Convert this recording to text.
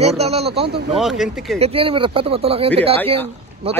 Gente habla lo tonto, pues. No, gente que... ¿Qué tiene mi respeto para toda la gente? Mire, cada quien. No.